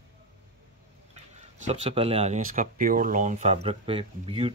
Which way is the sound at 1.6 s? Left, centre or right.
Right.